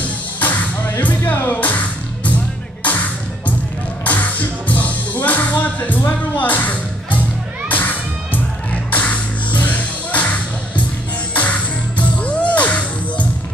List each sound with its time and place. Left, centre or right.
0.4 s music: left
12.0 s music: left